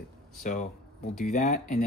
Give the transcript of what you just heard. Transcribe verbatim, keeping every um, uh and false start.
So we'll do that, and then